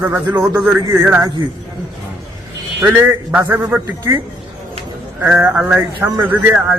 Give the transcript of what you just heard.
আছিল, ও তো ধরে গিয়ে এরা কি? তইলে বাছাই ব্যাপার ঠিক কি? আল্লাহ সামনে যদি